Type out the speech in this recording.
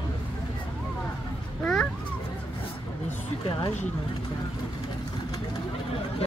Hein? Il est super agile en tout cas.